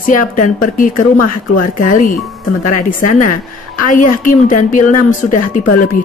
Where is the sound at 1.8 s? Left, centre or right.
Left.